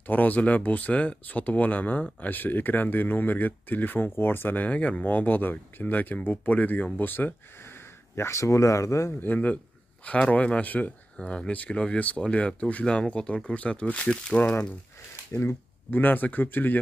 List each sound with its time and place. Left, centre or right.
0.0 s speech: left
8.2 s speech: left
9.2 s speech: left
15.3 s speech: left